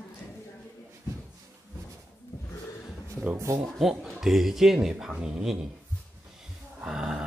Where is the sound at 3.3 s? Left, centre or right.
Right.